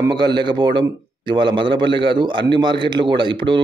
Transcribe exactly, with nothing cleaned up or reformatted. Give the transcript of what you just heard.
అమ్మకాలు లేకపోవడం ఇవాళ మదనపల్లి కాదు, అన్ని మార్కెట్లు కూడా ఇప్పుడు.